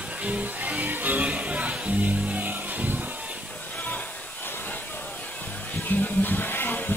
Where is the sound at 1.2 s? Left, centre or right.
Right.